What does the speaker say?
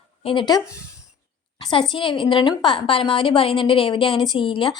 എന്നിട്ട് സച്ചി രവീന്ദ്രനും പരമാവധി പറയുന്നുണ്ട് രേവതി അങ്ങനെ ചെയ്യില്ല.